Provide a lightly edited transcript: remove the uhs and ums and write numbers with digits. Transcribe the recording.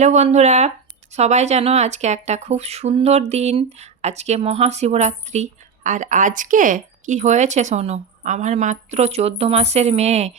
Hello বন্ধুরা, সবাই জানো আজকে একটা খুব সুন্দর দিন, আজকে মহাশিবরাত্রি। আর আজকে কি হয়েছে শোনো, আমার মাত্র 14 মাসের মেয়ে।